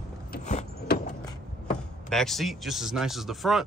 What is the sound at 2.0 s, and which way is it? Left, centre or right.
Speech, centre.